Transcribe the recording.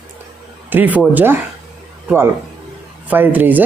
3 4 జా 12, 5 3 జా.